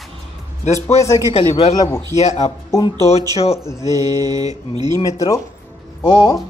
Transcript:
Después hay que calibrar la bujía a 0.8 de milímetro o